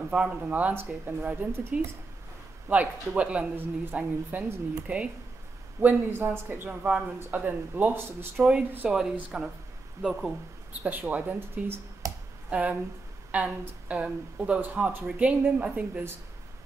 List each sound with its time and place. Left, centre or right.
0.1 s speech: centre
2.7 s speech: centre
8.8 s speech: centre
10.8 s speech: right
12.0 s a sound: right
12.4 s speech: centre